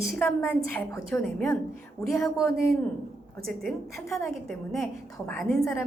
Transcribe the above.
시간만 잘 버텨내면 우리 학원은 어쨌든 탄탄하기 때문에 더 많은 사람.